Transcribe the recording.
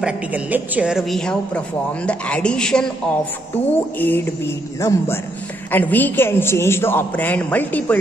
Practical lecture, we have performed the addition of two 8-bit number, and we can change the operand multiple.